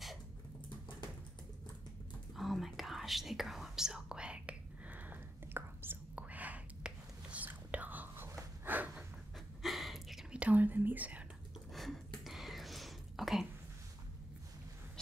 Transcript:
Oh my gosh, they grow up so quick. They grow up so quick. They're so tall. You're gonna be taller than me soon. Okay.